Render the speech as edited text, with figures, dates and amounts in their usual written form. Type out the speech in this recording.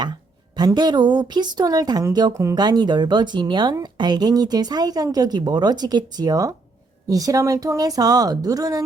반대로 피스톤을 당겨 공간이 넓어지면 알갱이들 사이 간격이 멀어지겠지요. 이 실험을 통해서 누르는